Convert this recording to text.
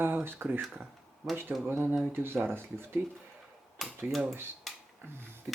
Ось кришка. Бачите, вона навіть ось зараз люфтить. Тобто я ось.